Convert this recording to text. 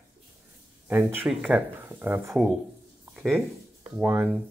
And 3 cap full. Okay, 1,